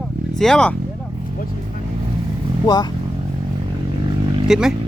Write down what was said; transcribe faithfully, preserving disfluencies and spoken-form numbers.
เสียป่ะ หัวติดไหม